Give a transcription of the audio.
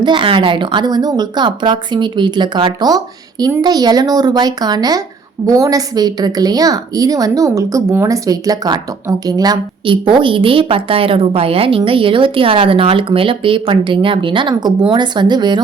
Add ஆகிடும். அது வந்து உங்களுக்கு அப்ராக்சிமேட் வெயிட்டில் காட்டும். இந்த 700 ரூபாய்க்கான போனஸ் வெயிட் இருக்கு இல்லையா, இது வந்து உங்களுக்கு போனஸ் வெயிட்டில் காட்டும். ஓகேங்களா? இப்போது இதே 10,000 ரூபாயை நீங்கள் 76வது நாளுக்கு மேலே பே பண்ணுறீங்க அப்படின்னா நமக்கு போனஸ் வந்து வெறும்